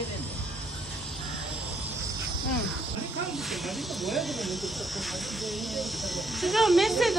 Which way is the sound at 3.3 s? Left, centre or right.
Centre.